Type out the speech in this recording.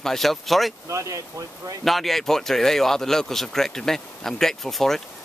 Myself, sorry? 98.3. 98.3, there you are, the locals have corrected me. I'm grateful for it.